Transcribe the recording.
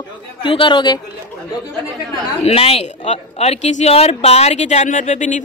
क्यों करोगे? नहीं, और किसी और बाहर के जानवर पे भी नहीं।